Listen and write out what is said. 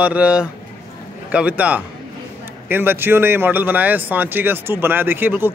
और कविता, इन बच्चियों ने ये मॉडल बनाया है, सांची का स्तूप बनाया। देखिए बिल्कुल।